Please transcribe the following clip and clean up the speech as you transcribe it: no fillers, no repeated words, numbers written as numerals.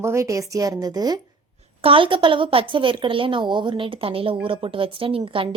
ரொம்பவே டேஸ்டியாக இருந்தது. 1/4 கப் அளவு பச்சை வேர்க்கடலையை நான் ஓவர் நைட் தண்ணியில் ஊற போட்டு வச்சுட்டேன். நீங்கள் கண்டிப்பாக.